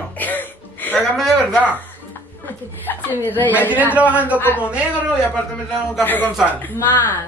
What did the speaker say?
Tráigame de verdad. Sí, mi rey. Me tienen trabajando como negro y aparte me traen un café con sal. Más.